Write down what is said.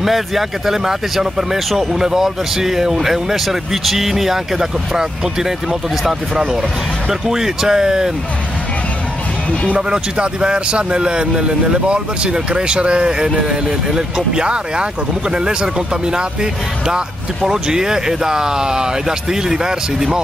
I mezzi anche telematici hanno permesso un evolversi e un essere vicini anche fra continenti molto distanti fra loro, per cui c'è una velocità diversa nell'evolversi, nel crescere e nel copiare anche, o comunque nell'essere contaminati da tipologie e da stili diversi di moda.